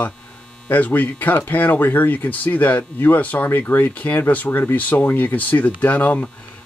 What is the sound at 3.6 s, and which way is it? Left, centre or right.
Speech, left.